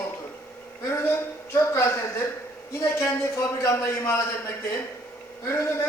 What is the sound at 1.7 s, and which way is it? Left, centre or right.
A man's voice, left.